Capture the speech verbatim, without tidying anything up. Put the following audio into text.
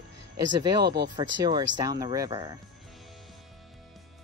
is available for tours down the river.